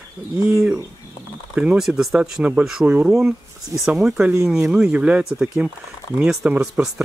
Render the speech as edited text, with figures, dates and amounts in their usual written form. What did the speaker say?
И приносит достаточно большой урон и самой калине, ну и является таким местом распространения.